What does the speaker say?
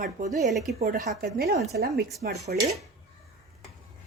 ಮಾಡ್ಬೋದು. ಏಲಕ್ಕಿ ಪೌಡ್ರ್ ಹಾಕಿದ್ಮೇಲೆ ಒಂದ್ಸಲ ಮಿಕ್ಸ್ ಮಾಡ್ಕೊಳ್ಳಿ.